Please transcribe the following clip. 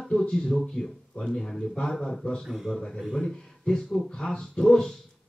त्यो चिज रोकियो भन्ने हामीले बार बार प्रश्न गर्दाखेरि पनि त्यसको खास ठोस।